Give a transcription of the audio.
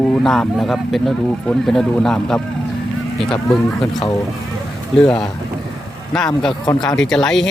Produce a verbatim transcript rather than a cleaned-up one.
น้ำแล้วครับ เป็นฤดูฝนเป็นฤดูน้ำครับ นี่ครับบึงเพิ่นเขา เรือ น้ำก็ค่อนข้างที่จะไหล